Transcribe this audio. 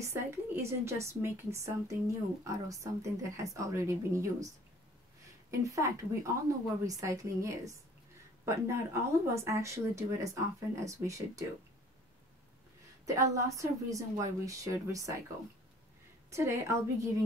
Recycling isn't just making something new out of something that has already been used. In fact, we all know what recycling is, but not all of us actually do it as often as we should do. There are lots of reasons why we should recycle. Today, I'll be giving